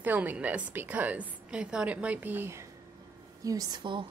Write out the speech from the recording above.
Filming this because I thought it might be useful.